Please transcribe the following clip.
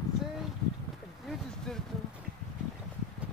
See? You just did it to.